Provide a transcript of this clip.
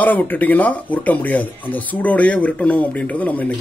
ஆற விட்டுட்டிங்கன்னா உருட்ட முடியாது. அந்த சூடோடையே உருட்டணும் அப்படின்றது நம்ம இன்னைக்கு.